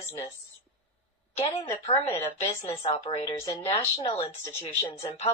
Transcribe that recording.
Business. Getting the permit of business operators in national institutions and